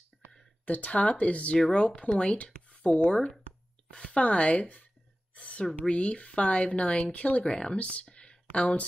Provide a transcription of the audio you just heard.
The top is 0.45359 kilograms. Ounce.